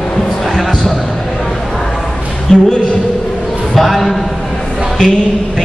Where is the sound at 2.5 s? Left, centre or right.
Left.